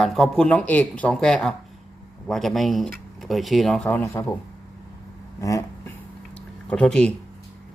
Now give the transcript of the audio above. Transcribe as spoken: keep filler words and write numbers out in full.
ขอบคุณน้องเอกสองแควเอา ว่าจะไม่เอ่ยชื่อน้องเขานะครับผม นะฮะ ขอโทษที